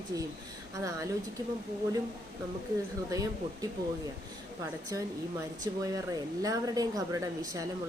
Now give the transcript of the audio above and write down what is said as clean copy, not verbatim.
ചെയ്യും. അത് ആലോചിക്കുമ്പം പോലും നമുക്ക് ഹൃദയം പൊട്ടിപ്പോവുകയാണ്. പടച്ചവൻ ഈ മരിച്ചുപോയവരുടെ എല്ലാവരുടെയും ഖബറിടം വിശാലമുള്ള.